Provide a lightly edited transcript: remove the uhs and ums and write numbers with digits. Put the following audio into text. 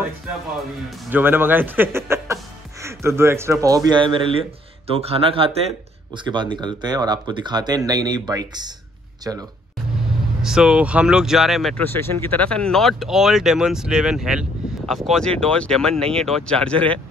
Extra पाव भी हैं जो मैंने मंगाए थे। तो 2 एक्स्ट्रा पाव भी आए मेरे लिए। तो खाना खाते हैं, उसके बाद निकलते हैं और आपको दिखाते हैं नई नई बाइक्स। चलो। हम लोग जा रहे हैं मेट्रो स्टेशन की तरफ। And not all demons live in hell. Of course ये डॉज डेमन नहीं है, डॉज चार्जर है।